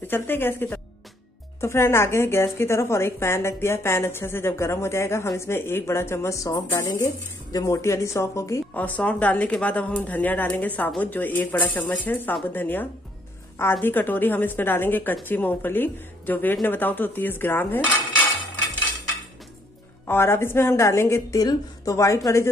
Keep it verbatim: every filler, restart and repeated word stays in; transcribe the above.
तो चलते हैं गैस की तरफ। तो फ्रेंड आगे है गैस की तरफ और एक पैन रख दिया है। पैन अच्छे से जब गर्म हो जाएगा हम इसमें एक बड़ा चम्मच सौंफ डालेंगे, जो मोटी वाली सौंफ होगी। और सौंफ डालने के बाद अब हम धनिया डालेंगे साबुत, जो एक बड़ा चम्मच है साबुत धनिया। आधी कटोरी हम इसमें डालेंगे कच्ची मूंगफली, जो वेट में बताऊं तो तीस ग्राम है। और अब इसमें हम डालेंगे तिल, तो व्हाइट वाले जो